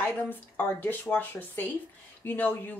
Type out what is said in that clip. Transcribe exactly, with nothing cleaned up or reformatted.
Items are dishwasher safe. You know, you